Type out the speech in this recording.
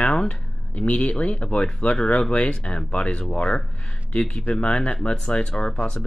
Immediately. Avoid flooded roadways and bodies of water. Do keep in mind that mudslides are a possibility.